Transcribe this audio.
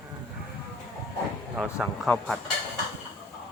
เราสั่งข้าวผัด